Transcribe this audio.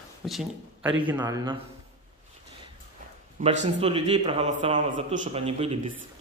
Очень оригинально. Большинство людей проголосовало за то, чтобы они были без.